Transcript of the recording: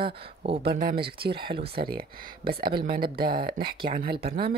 وبرنامج كتير حلو وسريع. بس قبل ما نبدأ نحكي عن هالبرنامج.